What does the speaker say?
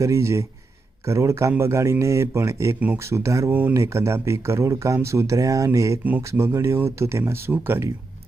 કરી જે કરોડ કામ બગાડીને પણ એક મોક્ષ સુધારવો ને કદાપી કરોડ કામ સુધર્યા અને એક મોક્ષ બગડ્યો તો તેમાં શું કર્યું?